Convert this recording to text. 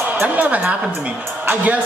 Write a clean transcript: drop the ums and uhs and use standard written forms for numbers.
That never happened to me. I guess.